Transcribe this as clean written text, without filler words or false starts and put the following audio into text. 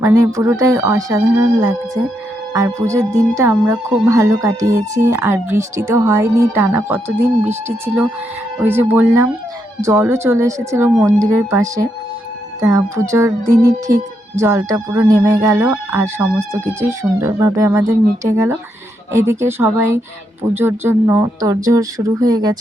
মানে পুরোটাই অসাধারণ লাগছে। আর পুজোর দিনটা আমরা খুব ভালো কাটিয়েছি। আর বৃষ্টি তো হয়নি, টানা কতদিন বৃষ্টি ছিল, ওই যে বললাম জলও চলে এসেছিলো মন্দিরের পাশে। তা পুজোর দিনই ঠিক জলটা পুরো নেমে গেল আর সমস্ত কিছুই সুন্দরভাবে আমাদের মিটে গেল। এদিকে সবাই পুজোর জন্য তোড়জোড় শুরু হয়ে গেছে।